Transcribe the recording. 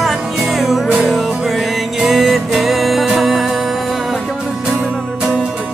You will bring it in. Like I want to zoom in on their face, but I